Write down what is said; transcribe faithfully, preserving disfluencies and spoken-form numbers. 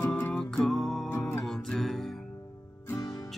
All day.